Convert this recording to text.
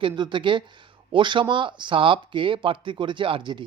কেন্দ্র থেকে ওসামা সাহাবকে প্রার্থী করেছে আরজেডি।